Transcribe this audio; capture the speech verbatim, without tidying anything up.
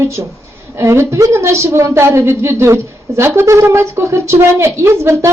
Е, Відповідно, наші волонтери відвідують заклади громадського харчування і звертаються.